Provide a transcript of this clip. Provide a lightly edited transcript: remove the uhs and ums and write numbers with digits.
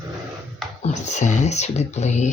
Оце сюди ближче.